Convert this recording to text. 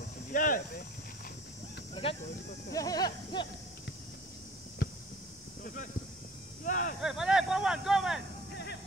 Yes. Hey, balik, forward, go man.